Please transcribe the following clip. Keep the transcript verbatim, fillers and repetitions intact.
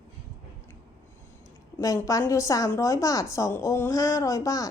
แบ่งปันอยู่สามร้อยบาทสององค์ห้าร้อยบาท